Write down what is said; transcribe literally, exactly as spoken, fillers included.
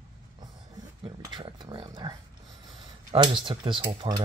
I'm gonna retract the ram there. I just took this whole part